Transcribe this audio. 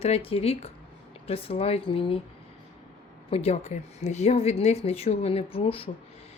Третій рік присилають мені подяки. Я від них нічого не прошу.